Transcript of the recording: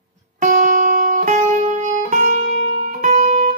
(no speech)